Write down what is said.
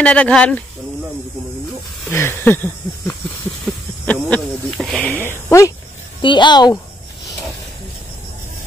Nadaghan. Kanuna, medyo ko mahinlo. Kamu lang di ko pahinlo. Uy, tiaw.